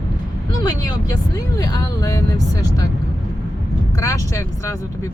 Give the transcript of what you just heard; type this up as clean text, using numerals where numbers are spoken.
Ну, мені об'яснили, але не все ж так. Краще, як зразу тобі.